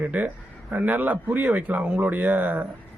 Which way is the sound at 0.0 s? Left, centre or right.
Right.